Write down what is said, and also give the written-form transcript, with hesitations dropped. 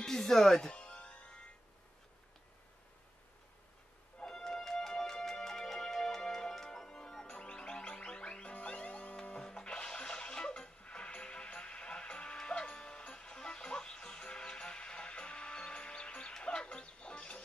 Épisode.